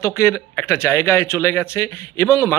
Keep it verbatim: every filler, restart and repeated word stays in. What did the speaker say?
একটা জায়গায় চলে গেছে এবং।